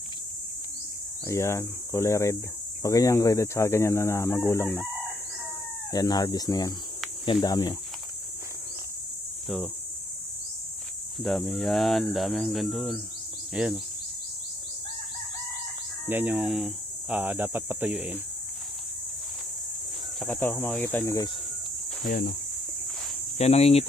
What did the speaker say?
Ayan, kulay red. Pag ganyan red at saka ganyan na magulang na. Yan, harvest na yan. Yan, dami oh. Ito. Dami yan, dami hanggang doon. Ayan oh. Yan yung dapat patuyuin. Tsaka to, makikita nyo guys. Ayan oh. Yan, nangingitim.